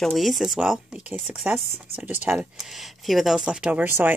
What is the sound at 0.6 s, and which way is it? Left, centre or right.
Speech, centre.